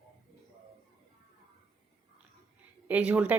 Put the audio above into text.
এই ঝোলটা।